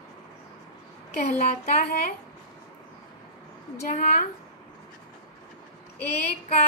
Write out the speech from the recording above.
कहलाता है, जहां ए का।